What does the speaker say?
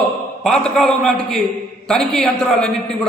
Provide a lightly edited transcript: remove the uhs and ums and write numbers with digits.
పాతకాలం నాటికి తనిఖీ యంత్రాలన్నింటినీ కూడా.